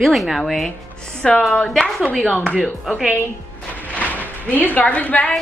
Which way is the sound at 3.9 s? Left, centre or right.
Left.